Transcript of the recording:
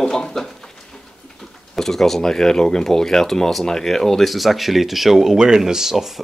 Og fant det. Hvis du skal ha sånn her Logan Paul-greie, at du må ha sånn her: "Oh, this is actually to show awareness of"